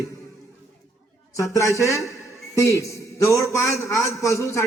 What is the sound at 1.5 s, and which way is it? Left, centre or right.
A man's voice, left.